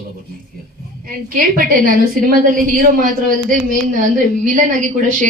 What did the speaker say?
And ಕೇಳ್ಪಟ್ಟೆ ನಾನು, ಸಿನಿಮಾದಲ್ಲಿ ಹೀರೋ ಮಾತ್ರವಲ್ಲದೆ ಮೇನ್ ಅಂದ್ರೆ ವಿಲನ್ ಆಗಿ ಕೂಡ.